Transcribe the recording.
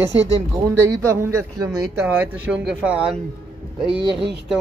Wir sind im Grunde über 100 Kilometer heute schon gefahren, in Richtung.